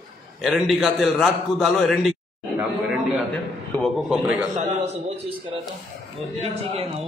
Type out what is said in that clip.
एरंडी का तेल रात को डालो, एरंडी का तेल सुबह को खोपरे का। सुबह चूज करा तो वो।